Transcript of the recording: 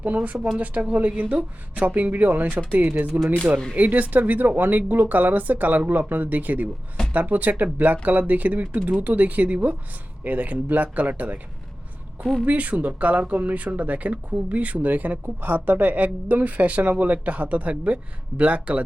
1550 টাকা হলে কিন্তু shopping video online shop থেকে এই ড্রেসগুলো নিতে পারবেন। এই ড্রেসটার ভিতরে অনেকগুলো কালার আছে, কালারগুলো আপনাদের দেখিয়ে দিব। তারপর হচ্ছে একটা ব্ল্যাক কালার দেখিয়ে দিব, একটু দ্রুত দেখিয়ে দিব। এই দেখেন ব্ল্যাক কালারটা দেখেন, খুবই সুন্দর, কালার কম্বিনেশনটা দেখেন খুবই সুন্দর। এখানে খুব হাতাটা একদমই ফ্যাশনেবল একটা হাতা থাকবে, ব্ল্যাক কালার।